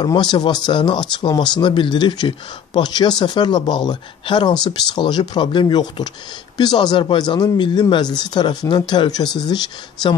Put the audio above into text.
İnformasiya vasitələrinə açıqlamasında bildirib ki, Bakıya səfərlə bağlı hər hansı psixoloji problem yoxdur. Biz Azərbaycanın Milli Məclisi tərəfindən təhlükəsizlik.